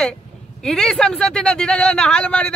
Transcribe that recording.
ಇಡೀ ಸಂಸತ್ತಿನ ದಿನಗಳನ್ನು ಹಾಳು ಮಾಡಿದ.